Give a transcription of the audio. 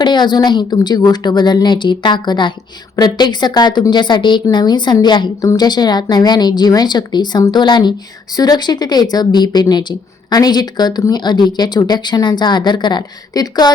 अजूनही तुमची गोष्ट बदलण्याची ताकद आहे. प्रत्येक सकाळ तुमच्यासाठी एक नवीन संधी आहे, तुमच्या शरीरात नव्याने जीवनशक्ती, समतोल आणि सुरक्षिततेचं बी पेरण्याची. आणि जितकं तुम्ही अधिक या छोट्या क्षणांचा आदर कराल, तितकं.